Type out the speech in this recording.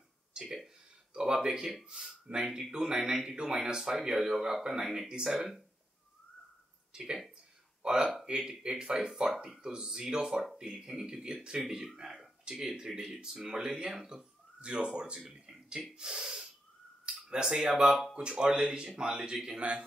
ठीक है। तो अब आप देखिए 92 992 माइनस 5 यह हो जाएगा आपका 987, ठीक है। और अब 8 8 5 40, तो 040 लिखेंगे क्योंकि ये 3 डिजिट में आएगा, ठीक है। ये 3 डिजिट्स नंबर ले लिया हम, तो 040 लिखेंगे, ठीक। वैसे ही अब आप कुछ और ले लीजिए, मान लीजिए कि मैं